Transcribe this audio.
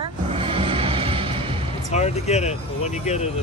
It's hard to get it, but when you get it,